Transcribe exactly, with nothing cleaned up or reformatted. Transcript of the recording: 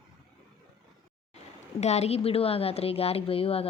ಗಾರ್ಗಿ ಬಿಡುವಾಗಾತ್ರಿ, ಗಾರ್ಗಿ ಬೈಯುವಾಗ.